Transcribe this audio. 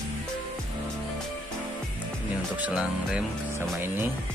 Ini untuk selang rem sama ini.